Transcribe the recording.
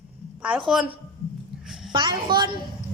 ไปทุกคน ไปทุกคน